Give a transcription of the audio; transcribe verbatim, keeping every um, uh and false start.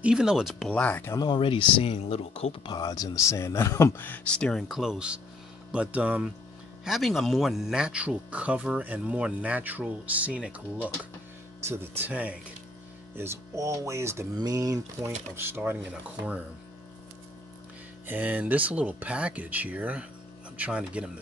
Even though it's black, I'm already seeing little copepods in the sand that I'm staring close. But um, having a more natural cover and more natural scenic look to the tank is always the main point of starting an aquarium. And this little package here, I'm trying to get him to